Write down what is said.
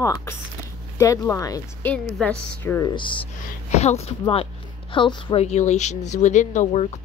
Deadlines, investors, health regulations within the workplace.